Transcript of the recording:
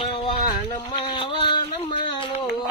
వానమ్మ వానమ్మ నువ్వు.